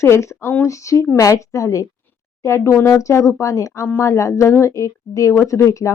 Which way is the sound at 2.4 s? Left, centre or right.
Left.